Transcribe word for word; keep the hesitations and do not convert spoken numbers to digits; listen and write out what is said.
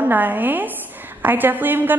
Nice. I definitely am gonna